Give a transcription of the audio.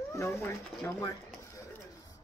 No more. No more.